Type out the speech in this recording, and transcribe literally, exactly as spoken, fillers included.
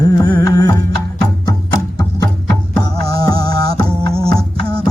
아보타.